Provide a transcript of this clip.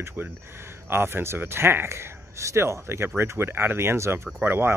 Ridgewood offensive attack. Still, they kept Ridgewood out of the end zone for quite a while.